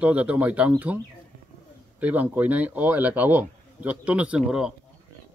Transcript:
To jate omai tangthung tei bang koinai o elaka o jottono chwng oro.